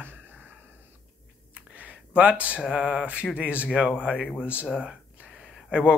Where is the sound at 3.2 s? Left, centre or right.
Centre.